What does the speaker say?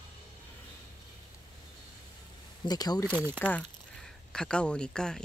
근데 겨울이 되니까 가까워오니까.